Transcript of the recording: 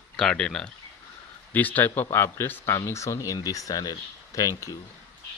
Gardener. This type of updates coming soon in this channel. Thank you.